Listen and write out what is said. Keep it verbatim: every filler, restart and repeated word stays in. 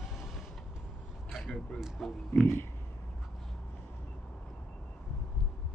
I go through the.